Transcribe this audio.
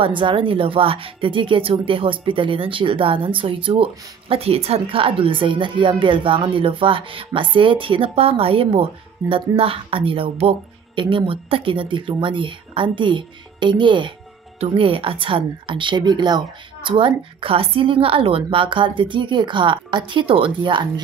Puanzar a ni lova, Tetike chhungte hospital in an hrilh dan an sawi chu a thih chhan kha a dul zaina hliam vel vang a ni lova, mahse thihna pangai emaw natna a ni lo bawk, eng emaw takin a ti hlum a ni an ti. Enge? Tunge a chhan an hre bik lo. Chuan kha ceiling a a lawn hma khan Tetike kha a thi tawh nia an.